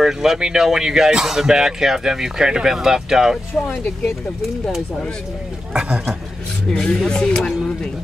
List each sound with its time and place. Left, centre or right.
0.0 s speech: centre
3.6 s speech: centre
5.7 s speech: centre
6.7 s speech: centre